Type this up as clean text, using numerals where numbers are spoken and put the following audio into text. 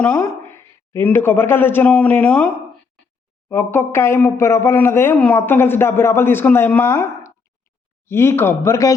2 కొబ్బరికాయలు తెచ్చాను నేను. ఒక్కొక్క కాయ 30 రూపాయలు ఉన్నది. మొత్తం కలిసి 70 రూపాయలు తీసుకుంది అమ్మ. ఈ కొబ్బరికాయ.